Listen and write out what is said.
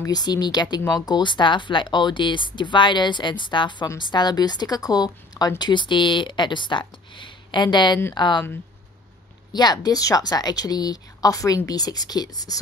You see me getting more gold stuff like all these dividers and stuff from Stellabelle Sticker Co. on Tuesday at the start. And then yeah, these shops are actually offering B6 kits.